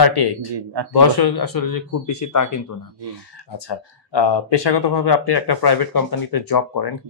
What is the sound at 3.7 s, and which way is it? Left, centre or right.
Speech, left.